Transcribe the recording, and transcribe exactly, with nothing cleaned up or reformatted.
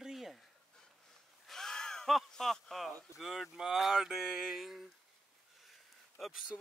रही है। Good morning. अब सुबह।